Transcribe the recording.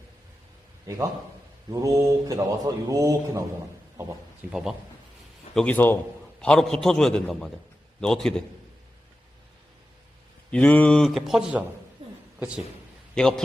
얘가 요렇게 나와서 요렇게 나오잖아. 봐봐. 지금 봐봐. 여기서 바로 붙어줘야 된단 말이야. 근데 어떻게 돼? 이렇게 퍼지잖아. 그치? 얘가.